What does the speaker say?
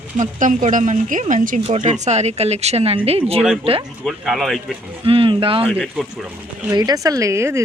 మొత్తం కూడా మనకి మంచి imported sorry collection అండి. జూట్. జూట్ కూడా చాలా లైట్ వెయిట్ ఉంది. బాగుంది. వెయిట్ కూడా చూడమ్మా. వెయిట్ అసలు లేదు.